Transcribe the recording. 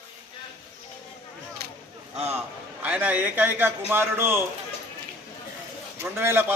ఆయన ఏకైక కుమారుడు 2000.